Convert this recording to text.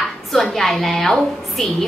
ส่วนใหญ่แล้วสี